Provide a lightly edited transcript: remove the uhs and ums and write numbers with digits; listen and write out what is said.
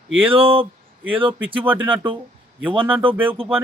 ఏదో పిచ్చి పట్టినట్టు ఎవరినంటూ బేవకుఫాని.